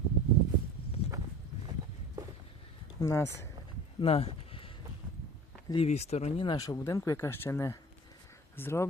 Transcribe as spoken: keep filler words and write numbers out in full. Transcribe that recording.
У нас на лівій стороні нашого будинку, яка ще не зроблена.